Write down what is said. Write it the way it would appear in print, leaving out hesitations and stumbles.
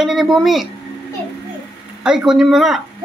Ni Bumi. Ay, kunin mo nga.